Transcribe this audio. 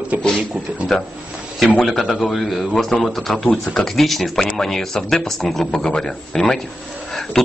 Такой не купит. Да. Тем более, когда в основном это трактуется как вечный в понимании совдеповском, грубо говоря. Понимаете? Тут